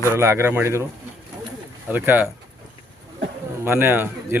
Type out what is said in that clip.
ಆಗ್ರಹ ಮಾಡಿದರು. ಅದಕ್ಕೆ ಮಾನ್ಯ ಜಿಲ್ಲಾ.